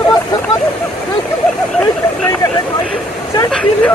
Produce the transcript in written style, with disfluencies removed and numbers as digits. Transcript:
Bas, bas. Çek geliyor.